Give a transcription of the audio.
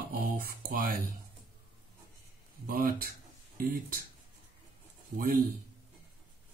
Of coil, but it will.